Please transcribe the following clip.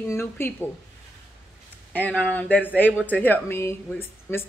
New people and that is able to help me with Miss.